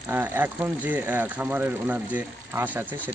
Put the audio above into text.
এখন যে খামারের ওনার যে হাঁস আছে।